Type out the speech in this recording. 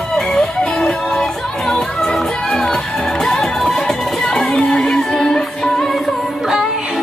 You know I don't know what to do, don't know what to do.